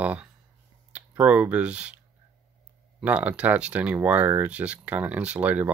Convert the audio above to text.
Probe is not attached to any wire, it's just kind of insulated by